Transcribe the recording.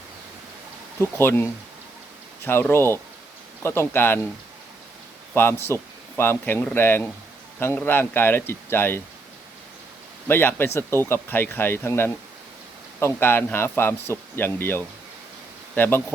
ทุกคน ชาวโลก ก็ต้องการ ความสุขความแข็งแรงทั้งร่างกายและจิตใจ ไม่อยากเป็นศัตรูกับใครๆทั้งนั้น ต้องการหาความสุขอย่างเดียว แต่บางคน